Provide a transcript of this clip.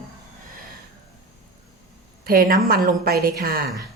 เทน้ำมันลงไปเลยค่ะ